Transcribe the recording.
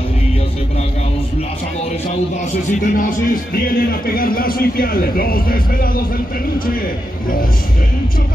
Cuadrillas de bragaos, lazadores audaces y tenaces, vienen a pegar lazo y pial. Los desvelados del peluche, los del Chaparro.